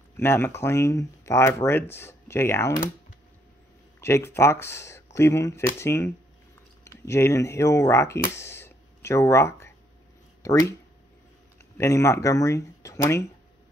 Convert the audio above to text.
Matt McLain, 5 Reds. Jay Allen. Jake Fox, Cleveland, 15. Jaden Hill, Rockies. Joe Rock, 3. Benny Montgomery, 20.